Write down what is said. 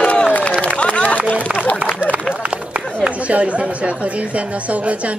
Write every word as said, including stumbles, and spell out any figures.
さすがです。大内勝利選手は個人戦の総合チャン。